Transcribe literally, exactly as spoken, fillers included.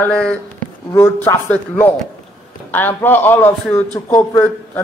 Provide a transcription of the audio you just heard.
Road traffic law. I implore all of you to cooperate.